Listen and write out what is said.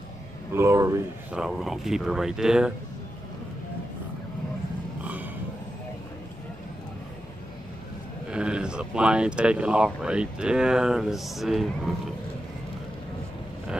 Blurry, so we're gonna keep it right there. And there's a plane taking off right there. Let's see if we can.